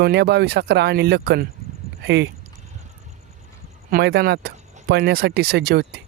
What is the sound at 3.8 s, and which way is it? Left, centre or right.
Speech, right.